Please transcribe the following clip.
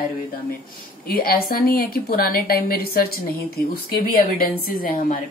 आयुर्वेदा में। ये ऐसा नहीं है कि पुराने टाइम में रिसर्च नहीं थी, उसके भी एविडेंसेस हैं हमारे।